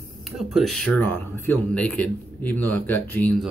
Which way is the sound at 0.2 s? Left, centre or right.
Centre.